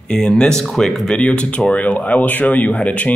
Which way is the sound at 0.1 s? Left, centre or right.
Centre.